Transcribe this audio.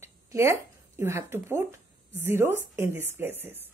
Clear? You have to put zeros in these places.